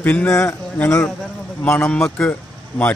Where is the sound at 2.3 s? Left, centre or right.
Centre.